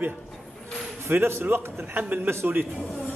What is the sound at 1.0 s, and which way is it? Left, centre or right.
Speech, right.